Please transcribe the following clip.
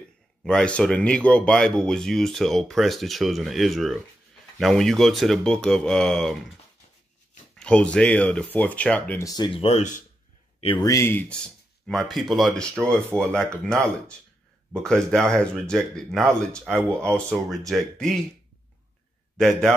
Right? So the Negro Bible was used to oppress the children of Israel. Now, when you go to the book of Hosea, the 4th chapter and the 6th verse, it reads, "My people are destroyed for a lack of knowledge. Because thou hast rejected knowledge, I will also reject thee, that thou